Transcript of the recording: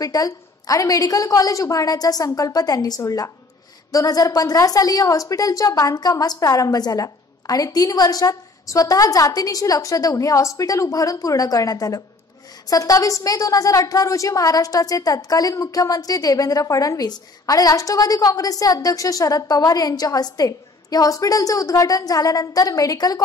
Hospital आणि medical college उभारण्याचा संकल्प त्यांनी सोडला. 2015 साली या हॉस्पिटलच्या बांधकामास प्रारंभ झाला आणि 3 वर्षात स्वतः जातीनिशी लक्ष देऊन हे हॉस्पिटल उभारून पूर्ण करण्यात आलं. 27 मे 2018 रोजी महाराष्ट्राचे तत्कालीन मुख्यमंत्री देवेंद्र फडणवीस आणि राष्ट्रवादी काँग्रेसचे अध्यक्ष शरद पवार यांच्या हस्ते या हॉस्पिटलचे उद्घाटन झाल्यानंतर मेडिकल.